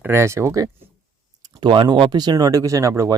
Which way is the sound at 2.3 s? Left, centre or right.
Right.